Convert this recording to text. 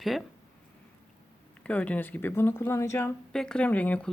Gördüğünüz gibi bunu kullanacağım ve krem rengini kullanacağım.